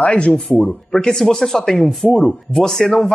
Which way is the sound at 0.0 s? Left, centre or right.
Left.